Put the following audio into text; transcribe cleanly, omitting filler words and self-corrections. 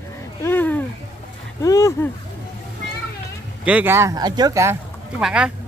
Kia kìa, ở trước kìa, trước mặt á.